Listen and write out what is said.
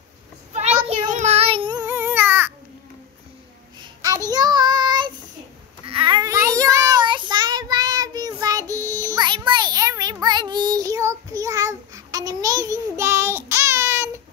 Spider-Man. Adios. Adios. Bye bye, everybody. Bye bye, everybody. We hope you have an amazing day and.